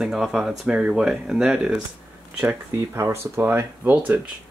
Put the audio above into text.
Off on its merry way, and that is check the power supply voltage.